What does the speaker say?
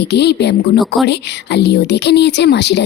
এই ব্যায়ামগুলো করে। আর লিও দেখে নিয়েছে মাসিরা।